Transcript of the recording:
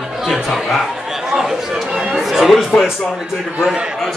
Can't top that. So we'll just play a song and take a break.